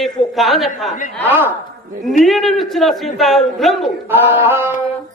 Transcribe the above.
నీకు కానక నేను ఇచ్చిన సీత ఉగ్రంబు.